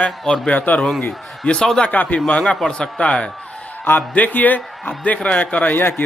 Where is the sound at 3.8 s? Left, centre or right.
Left.